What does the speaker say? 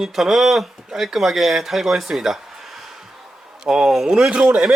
모니터는 깔끔하게 탈거했습니다. 오늘 들어온